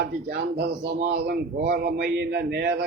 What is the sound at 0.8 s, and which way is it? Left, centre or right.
Speech, right.